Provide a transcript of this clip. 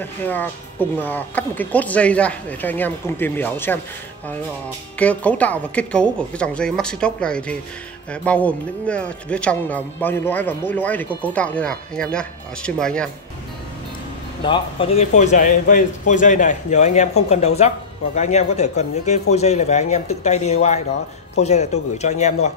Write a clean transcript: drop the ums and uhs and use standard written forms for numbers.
Cùng cắt một cái cốt dây ra để cho anh em cùng tìm hiểu xem cái cấu tạo và kết cấu của cái dòng dây Maxitox này thì bao gồm những phía trong là bao nhiêu lõi và mỗi lõi thì có cấu tạo như nào anh em nhé. Xin mời anh em. Đó, có những cái phôi dây này nhiều anh em không cần đầu rắc, hoặc các anh em có thể cần những cái phôi dây này về anh em tự tay DIY. Đó, phôi dây này tôi gửi cho anh em thôi.